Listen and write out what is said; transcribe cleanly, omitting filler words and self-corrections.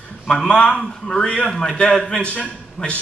My mom, Maria, my dad, Vincent, my